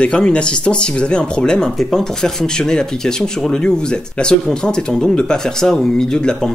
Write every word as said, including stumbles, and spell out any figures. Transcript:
Avez quand même une assistance si vous avez un problème, un pépin pour faire fonctionner l'application sur le lieu où vous êtes. La seule contrainte étant donc de ne pas faire ça au milieu de la pampa.